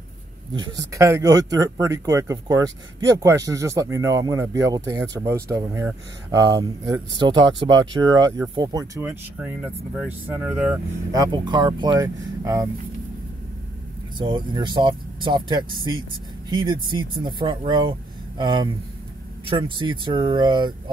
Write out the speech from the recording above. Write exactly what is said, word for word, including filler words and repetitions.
Just kind of go through it pretty quick, of course. If you have questions, just let me know. I'm gonna be able to answer most of them here. Um, it still talks about your, uh, your four point two inch screen that's in the very center there. Apple CarPlay. Um, so in your soft, Softex seats, heated seats in the front row. Um, trim seats are uh,